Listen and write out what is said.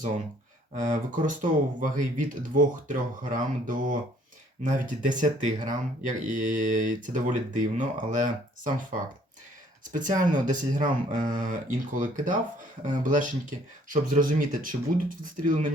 Використовував ваги від 2-3 грам до навіть 10 грам. І це доволі дивно, але сам факт. Спеціально 10 грам інколи кидав блешеньки, щоб зрозуміти, чи будуть відстріли на.